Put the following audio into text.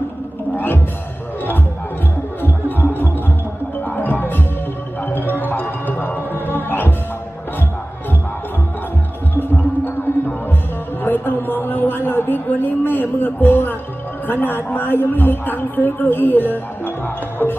ไม่ต้องมองรางวัลเลยบิ๊กวันนี้แม่มึงกับกูอะขนาดมายังไม่มีตังค์ซื้อเก้าอี้เลย